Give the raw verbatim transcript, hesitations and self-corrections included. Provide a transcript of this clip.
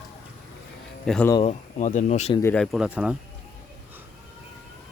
এ হলো আমাদের নরসিংদী রায়পুরা থানা।